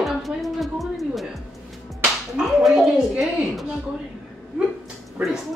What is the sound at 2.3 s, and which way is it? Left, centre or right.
Speech, centre.